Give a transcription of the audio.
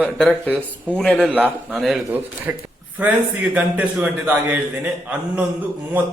Direct ಸ್ಪೂನಲ್ಲೆಲ್ಲ ನಾನು ಹೇಳುದು correct. Friends, ಈಗ ಗಂಟೆ ಎಷ್ಟು ಗಂಟೆ ಹಾಗೆ ಹೇಳ್ತೇನೆ, 11:30.